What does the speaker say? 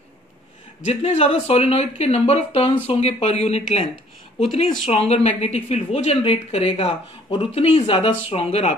जितने ज्यादा सोलेनॉइड के number of turns होंगे per unit length, उतनी stronger magnetic field वो जनरेट करेगा और उतनी ही ज्यादा स्ट्रॉन्गर।